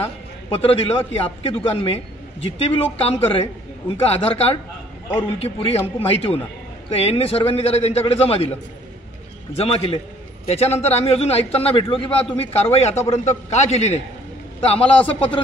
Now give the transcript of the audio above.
पत्र दिलं की आपके दुकान में जितने भी लोग काम कर रहे, उनका आधार कार्ड और उनकी पूरी हमको माहिती होना. तर यांनी सर्वांनी त्याला त्यांच्याकडे जमा दिलं, जमा केले. त्याच्यानंतर आम्ही अजून आयुक्तांना भेटलो की बा, तुम्ही कारवाई आतापर्यंत का केली नाही? तर आम्हाला असं पत्र.